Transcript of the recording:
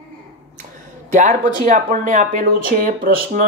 ત્યાર પછી આપણને આપેલું છે પ્રશ્ન.